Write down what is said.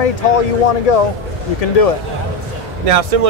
Tall you want to go, you can do it. Now, similar